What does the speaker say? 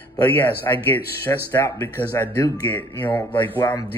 But yes, I get stressed out because I do get, you know, like what I'm